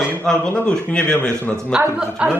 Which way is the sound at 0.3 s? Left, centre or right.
Centre.